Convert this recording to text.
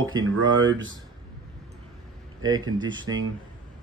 Walk-in robes, air conditioning.